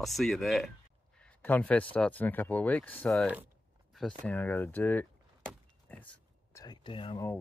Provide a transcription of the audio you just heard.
I'll see you there. Confest starts in a couple of weeks, so first thing I got to do is take down all